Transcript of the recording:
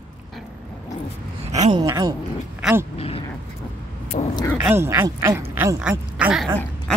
앙, 앙, 앙. 앙, 앙, 앙, 앙, 앙, 앙, 앙.